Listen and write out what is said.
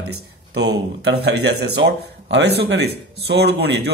દઈશ તો તરત આવી જશે 16. હવે શું કરીશ? 16 ગુણ્યા જો.